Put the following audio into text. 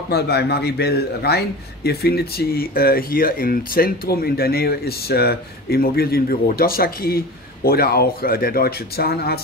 Mal bei Maribel rein. Ihr findet sie hier im Zentrum. In der Nähe ist Immobilienbüro Dosaki oder auch der Deutsche Zahnarzt.